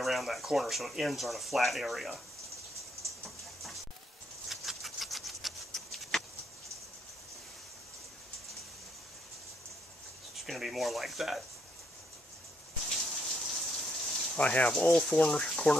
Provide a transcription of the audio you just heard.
Around that corner so it ends on a flat area. It's going to be more like that. I have all four corner